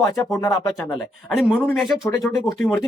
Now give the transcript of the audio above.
वाचा फोडणारा आपला चॅनल आहे आणि म्हणून मी अशा छोट्या छोट्या गोष्टींवरती.